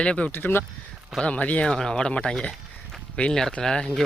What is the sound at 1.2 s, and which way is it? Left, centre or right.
Speech, left.